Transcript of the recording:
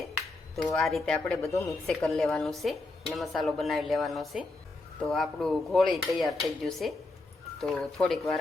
તો આ રીતે આપણે બધું મિક્સે કરી લેવાનું છે અને મસાલો બનાવી લેવાનો છે. તો આપણું ઘોળી તૈયાર થઈ ગયું છે. તો થોડીક વાર.